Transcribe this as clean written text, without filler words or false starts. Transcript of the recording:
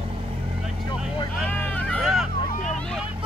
Let's go, boy. Right there, Nick.